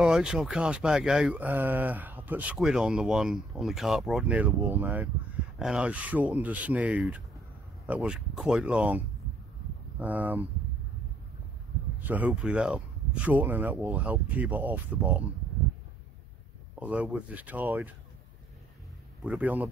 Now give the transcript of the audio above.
Alright, so I've cast back out. I put squid on the one on the carp rod near the wall now, and I shortened the snood. That was quite long. So hopefully that'll shortening that will help keep it off the bottom. Although with this tide, would it be on the